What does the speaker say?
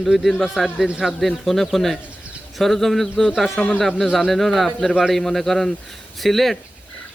2 দিন বা 4 দিন 7 দিন ফোনে ফোনে। সরজমিনে তো তার সম্বন্ধে আপনি জানেনও না। আপনার বাড়ি মনে করেন সিলেট।